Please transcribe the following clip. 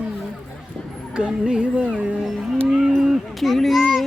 കന്നിവയൽ കിളിയേ.